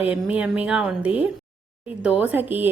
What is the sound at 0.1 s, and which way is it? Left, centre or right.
A woman's voice, centre.